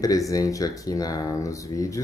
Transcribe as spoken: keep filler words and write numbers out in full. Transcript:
Presente aqui na, nos vídeos.